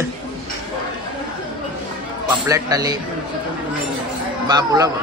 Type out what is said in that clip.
पापलेट थाली बाबूला.